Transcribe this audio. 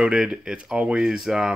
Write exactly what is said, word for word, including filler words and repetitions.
It's always um,